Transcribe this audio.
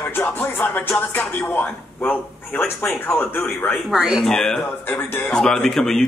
A job. Please find him a job. There's got to be one. Well, he likes playing Call of Duty, right? Right. Yeah. Every day. He's about to become a